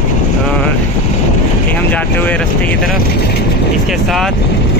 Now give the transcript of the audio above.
और ये हम जाते हुए रास्ते की तरफ इसके साथ।